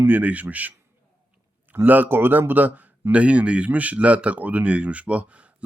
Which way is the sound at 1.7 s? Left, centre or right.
Right.